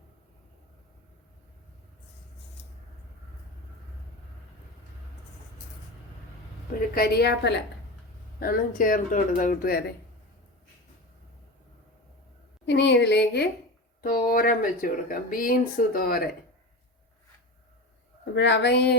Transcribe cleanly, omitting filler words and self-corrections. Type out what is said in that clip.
ഒരു കരിയാപ്പല ആണ് ചേർത്ത് കൊടുത്ത കൂട്ടുകാരെ. ഇനി ഇതിലേക്ക് തോരൻ വെച്ച് കൊടുക്കാം, ബീൻസ് തോരൻ. അപ്പോഴവ.